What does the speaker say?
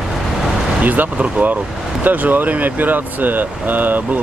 Езда по тротуару. Также во время операции было